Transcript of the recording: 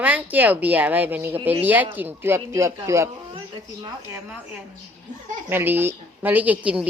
วางแก้วเบียร์ไว้บัดนี้ก็ไปเลียกินจวบจวบจวบ โอ้ยก็สิเมาแอเมาแอน มะลิมะลิจะกิน